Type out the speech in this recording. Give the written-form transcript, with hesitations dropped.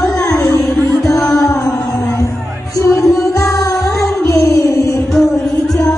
হৃদয় শুধু গান গেয়ে পরিচয়।